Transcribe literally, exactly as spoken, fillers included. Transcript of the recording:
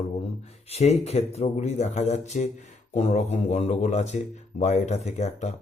বলুন, সেই ক্ষেত্রগুলি দেখা যাচ্ছে কোনো রকম গণ্ডগোল আছে বা এটা থেকে একটা।